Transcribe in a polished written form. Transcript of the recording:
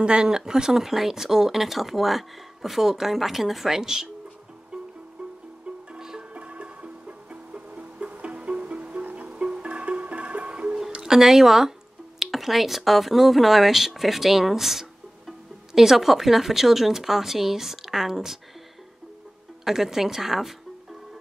And then put on a plate or in a Tupperware before going back in the fridge. And there you are, a plate of Northern Irish 15s. These are popular for children's parties and a good thing to have.